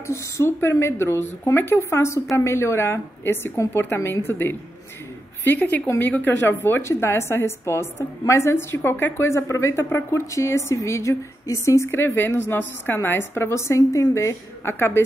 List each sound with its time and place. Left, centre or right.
0.0 s a woman's voice: left